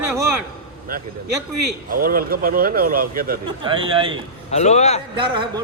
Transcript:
16. નાખી દે. 21. આ ઓરવેલ કપાનો હે ને, ઓલો કહેતા હતી. હલો. ધારો હે.